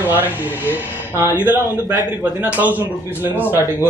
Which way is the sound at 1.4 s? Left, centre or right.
Right.